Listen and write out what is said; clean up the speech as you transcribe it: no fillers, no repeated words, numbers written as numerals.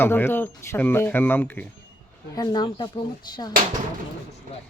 তদন্ত সাথে। এর নাম কি? হ্যাঁ, নামটা প্রমোদ সাহা।